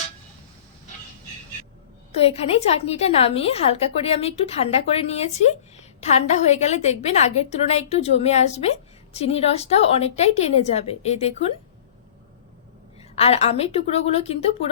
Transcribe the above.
তো এখানেই চাটনিটা নামিয়ে হালকা করে আমি একটু ঠান্ডা করে নিয়েছি। ঠান্ডা হয়ে গেলে দেখবেন আগের তুলনায় একটু জমে আসবে, চিনি রসটাও অনেকটাই টেনে যাবে। এই দেখুন, আর আমের টুকরোগুলো কিন্তু পুরো।